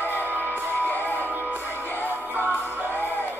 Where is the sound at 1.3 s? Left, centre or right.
Centre.